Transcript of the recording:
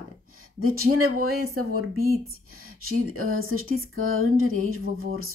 Deci e nevoie să vorbiți și să știți că îngerii aici vă vor